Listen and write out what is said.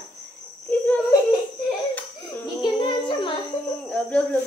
Kiss, mama, kiss. Giganahan siya, ma. Oh, blow, blow.